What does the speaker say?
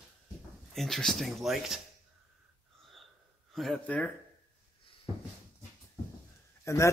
Interesting light right up there. And that